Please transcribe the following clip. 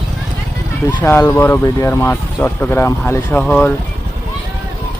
বিশাল বড় বিডিআর মাঠ, চট্টগ্রাম হালিশহর।